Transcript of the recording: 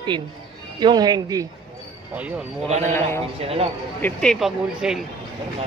Yung Hengdi. O yun, mura na lang yun. 15 na lang. 50 pag wholesale.